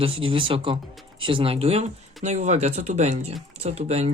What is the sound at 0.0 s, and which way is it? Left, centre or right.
Speech, right.